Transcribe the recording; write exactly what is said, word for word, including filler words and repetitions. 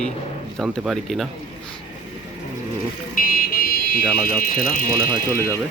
জানতে পারি কিনা, জানা যাচ্ছে না, মনে হয় চলে যাবে।